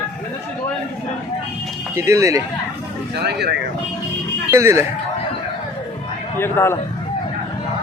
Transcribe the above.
कितीला दिले? कितीला दिले? 1.10ला.